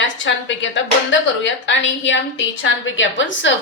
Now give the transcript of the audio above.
Gas छानपैकी आता बंद करूयात आणि ही आमटी छानपैकी आपण सर्व.